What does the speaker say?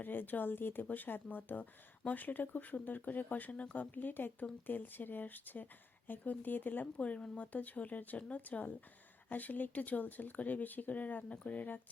জল দিয়ে দেবো স্বাদ মতো। মশলাটা খুব সুন্দর করে কষানো কমপ্লিট, একদম তেল ছেড়ে আসছে। এখন দিয়ে দিলাম পরিমাণ মতো ঝোলের জন্য জল। আসলে একটু ঝোল ঝোল করে বেশি করে রান্না করে রাখছি।